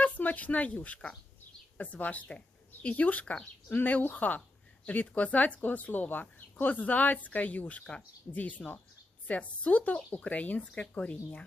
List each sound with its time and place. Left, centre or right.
0.0 s speech: left